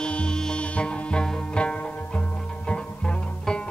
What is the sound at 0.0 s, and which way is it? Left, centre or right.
Music, centre.